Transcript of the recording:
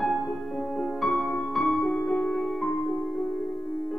(no speech)